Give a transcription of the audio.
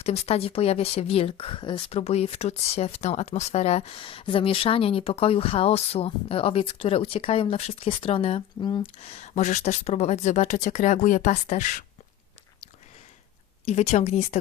W tym stadzie pojawia się wilk. Spróbuj wczuć się w tą atmosferę zamieszania, niepokoju, chaosu, owiec, które uciekają na wszystkie strony. Możesz też spróbować zobaczyć, jak reaguje pasterz. I wyciągnij z tego